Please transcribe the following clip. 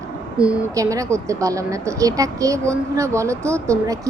Camera করতে পারলাম না। তো এটা কে বন্ধুরা বলো তো, তোমরা কি?